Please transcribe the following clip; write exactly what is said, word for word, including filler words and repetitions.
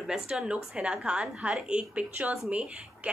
Western looks Hina Khan हर एक pictures में।